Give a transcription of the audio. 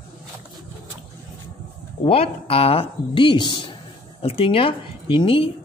What are these? Artinya ini.